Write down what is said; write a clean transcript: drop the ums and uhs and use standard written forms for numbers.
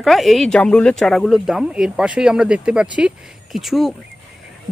এই জামরুলের চারাগুলোর দাম। এর পাশেই আমরা দেখতে পাচ্ছি কিছু।